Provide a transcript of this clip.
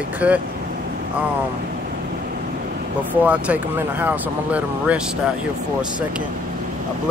Cut. Before I take them in the house, I'm gonna let them rest out here for a second. I believe.